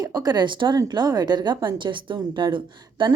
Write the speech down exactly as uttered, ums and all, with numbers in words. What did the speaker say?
ఒక రెస్టారెంట్లో వెటర్గా పనిచేస్తూ ఉంటాడు. తన.